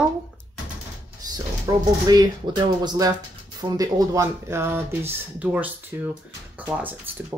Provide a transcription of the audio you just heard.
So probably whatever was left from the old one, these doors to closets, to